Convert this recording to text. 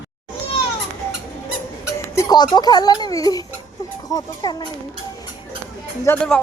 তুই কত খেলনা নিবি, কত খেলনা নিবি? যাদের বাবা।